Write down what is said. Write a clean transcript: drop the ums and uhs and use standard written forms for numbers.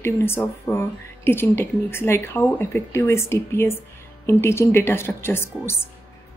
Effectiveness of teaching techniques, like how effective is TPS in teaching data structures course.